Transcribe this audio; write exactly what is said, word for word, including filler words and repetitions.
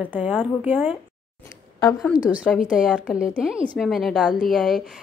तैयार हो गया है। अब हम दूसरा भी तैयार कर लेते हैं। इसमें मैंने डाल दिया है।